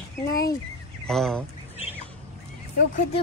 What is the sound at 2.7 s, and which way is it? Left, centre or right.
Speech, left.